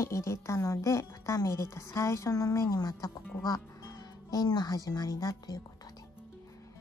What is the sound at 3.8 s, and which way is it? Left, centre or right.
Speech, left.